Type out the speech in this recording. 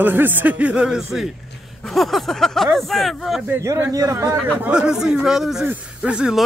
Let me see. Let me see. Perfect. You don't need a barber. Let me see, bro. Let me see. Let me see.